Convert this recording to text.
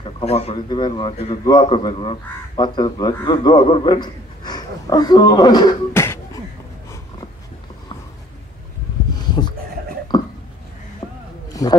ক্ষমা করে দিবেন, ওনার জন্য দোয়া করবেন, ওনার বাচ্চাদের জন্য দোয়া করবেন। আসসালামু আলাইকুম।